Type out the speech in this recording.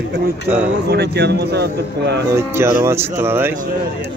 12,5 soat turibdilar. 12,5 chiqdilar.